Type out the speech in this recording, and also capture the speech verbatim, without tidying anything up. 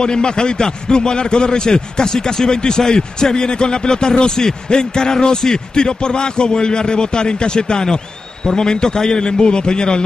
En bajadita, rumbo al arco de Reyes, casi casi veintiséis, se viene con la pelota Rossi, encara Rossi, tiro por bajo, vuelve a rebotar en Cayetano. Por momentos cae en el embudo Peñarol.